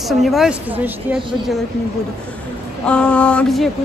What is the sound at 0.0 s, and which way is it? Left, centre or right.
Speech, centre.